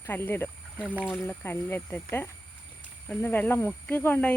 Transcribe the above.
കല്ലിടും. മുകളിൽ കല്ലിട്ടിട്ട് ഒന്ന് വെള്ളം മുക്കിക്കൊണ്ടുപോയി.